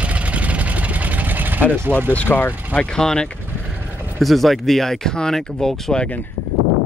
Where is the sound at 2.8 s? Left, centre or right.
Centre.